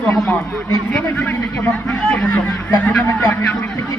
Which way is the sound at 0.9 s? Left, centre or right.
Left.